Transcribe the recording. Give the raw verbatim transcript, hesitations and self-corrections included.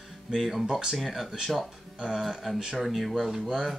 Me unboxing it at the shop uh, and showing you where we were.